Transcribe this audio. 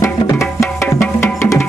(no speech)